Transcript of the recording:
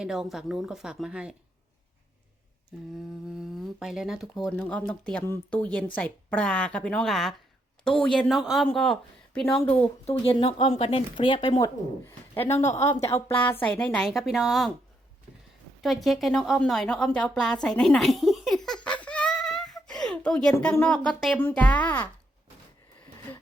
ดองฝั่งนู้นก็ฝากมาให้ ไปแล้วนะทุกคนน้องอ้อมต้องเตรียมตู้เย็นใส่ปลาค่ะพี่น้องค่ะตู้เย็นน้องอ้อมก็ พี่น้องดูตู้เย็นน้องอ้อมก็แน่นเปรี้ยไปหมด และน้องอ้อมจะเอาปลาใส่ในไหนครับพี่น้อง ช่วยเช็คให้น้องอ้อมหน่อยน้องอ้อมจะเอาปลาใส่ในไหน ตู้เย็นข้างนอกก็เต็มจ้า